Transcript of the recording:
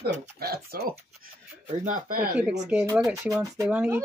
Fatso. Or he's not fat. They keep escaping. Look at she wants. They want to eat.